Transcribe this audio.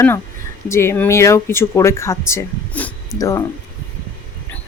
জানো, যে মেয়েরাও কিছু করে খাচ্ছে। তো।